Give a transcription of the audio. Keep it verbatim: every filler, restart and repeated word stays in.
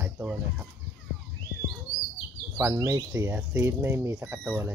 ายตัวเลยครับ ฟันไม่เสียซีดไม่มีสักตัวเลย